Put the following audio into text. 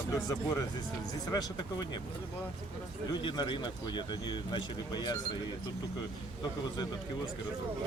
Вдоль забора здесь раньше такого не было. Люди на рынок ходят, они начали бояться, и тут только вот за этот киоск и разработали.